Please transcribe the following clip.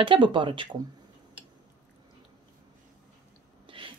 Хотя бы парочку.